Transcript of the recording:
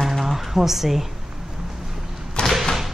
I don't know. We'll see.